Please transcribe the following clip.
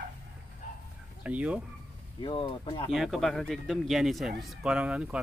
अनि यो पनि यहाँको बाख्रा चाहिँ एकदम ज्ञानी छ, हेर्नुहोस्, कराउँदा पनि।